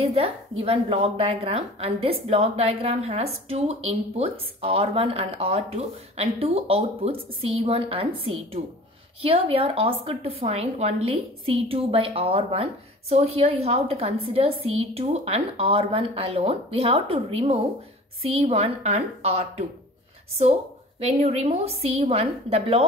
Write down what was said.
This is the given block diagram, and this block diagram has two inputs R1 and R2 and two outputs C1 and C2. Here we are asked to find only C2 by R1. So here you have to consider C2 and R1 alone. We have to remove C1 and R2. So when you remove C1, the block